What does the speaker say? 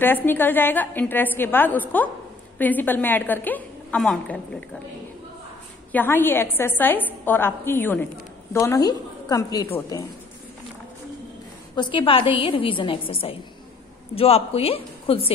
Interest निकल जाएगा, interest के बाद उसको प्रिंसिपल में ऐड करके अमाउंट कैलकुलेट कर लेंगे। यहाँ ये एक्सरसाइज और आपकी यूनिट दोनों ही कंप्लीट होते हैं। उसके बाद है ये रिवीजन एक्सरसाइज जो आपको ये खुद से।